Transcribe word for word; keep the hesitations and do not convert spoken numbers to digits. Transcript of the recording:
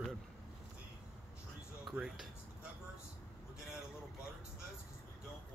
The chorizo, Great. The onions, the peppers. We're gonna add a little butter to this because we don't.